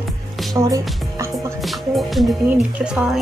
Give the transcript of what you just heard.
Sorry, aku tunjukinnya dikit soalnya.